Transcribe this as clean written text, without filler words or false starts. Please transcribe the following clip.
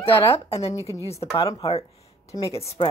That up, and then you can use the bottom part to make it spread.